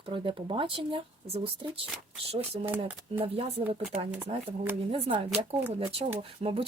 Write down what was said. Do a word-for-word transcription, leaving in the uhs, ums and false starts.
Пройде побачення, зустріч. Щось у мене нав'язливе питання, знаєте, в голові. Не знаю, для кого, для чого, мабуть.